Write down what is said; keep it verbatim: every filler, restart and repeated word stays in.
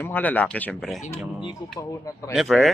Yung mga lalaki, syempre. Yung Hindi ko pa ho na-try. Never?